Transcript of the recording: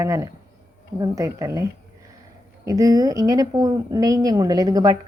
അങ്ങനെ ഇದಂತೈತಲ್ಲೇ ಇದು ഇങ്ങനെ പൂ നെയ്ഞ്ഞുണ്ടല്ലോ. ಇದಕ್ಕೆ.